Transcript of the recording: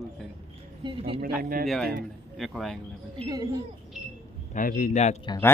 હમણાં દેવાય હમણાં એકલા એકલા પછી. ભાઈ દાંત.